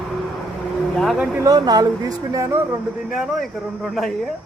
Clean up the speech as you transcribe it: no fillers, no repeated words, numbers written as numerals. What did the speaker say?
యాగంటిలో 4 తీసుకున్నాను, 2 తిన్నాను, ఇంకా 2 ఉన్నాయి.